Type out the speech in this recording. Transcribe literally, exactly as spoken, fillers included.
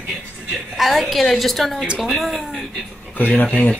I like it, I just don't know what's going on. Because you're not paying